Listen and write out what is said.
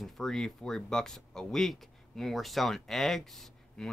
30, 40 bucks a week when we're selling eggs. And